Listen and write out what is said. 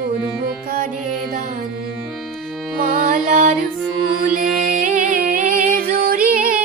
করব কারে দান, মালার ফুলে জড়িয়ে।